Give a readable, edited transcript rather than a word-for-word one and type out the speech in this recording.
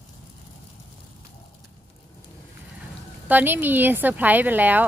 ตอนนี้มีเซอร์ไพรส์ไปแล้ว